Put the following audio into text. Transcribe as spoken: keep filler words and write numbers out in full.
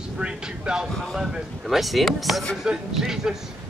Spring two thousand eleven. Am I seeing this? Representing Jesus.